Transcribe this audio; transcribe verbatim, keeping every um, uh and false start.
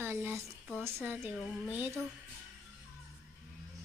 A la esposa de Homero.